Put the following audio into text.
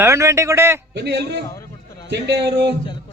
11-20 ಕೊಡಿ. ಬನ್ನಿ ಎಲ್ರು, ಚೆಂಡೆ ಅವರು.